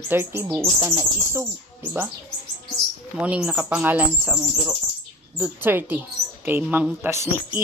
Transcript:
Duterte, buutan na isog, di ba? Morning nakapangalan sa among iro. Duterte kay mangtas ni.